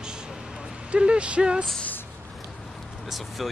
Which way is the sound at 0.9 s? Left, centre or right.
Right.